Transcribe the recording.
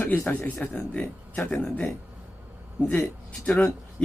설교 시작됐는데 이제 실제로는.